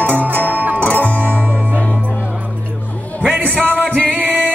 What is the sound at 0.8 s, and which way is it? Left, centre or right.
Music, left.